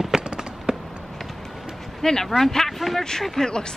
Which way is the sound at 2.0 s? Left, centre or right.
Centre.